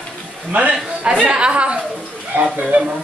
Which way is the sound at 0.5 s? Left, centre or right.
Right.